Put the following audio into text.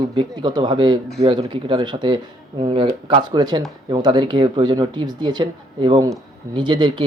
ব্যক্তিগতভাবে দু একজন ক্রিকেটারের সাথে কাজ করেছেন এবং তাদেরকে প্রয়োজনীয় টিপস দিয়েছেন এবং নিজেদেরকে।